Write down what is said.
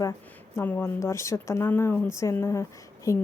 ನಮ್ಗೆ ಒಂದು ವರ್ಷ ತನಕ ಹುಣಸೆಹಣ್ಣು ಹಿಂಗೆ.